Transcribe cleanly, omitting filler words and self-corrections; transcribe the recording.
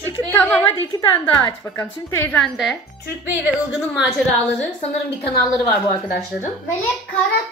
Tamam hadi iki tane daha aç bakalım. Şimdi teyzen de. Türk Bey ve Ilgın'ın maceraları. Sanırım bir kanalları var bu arkadaşların. Melek Kara.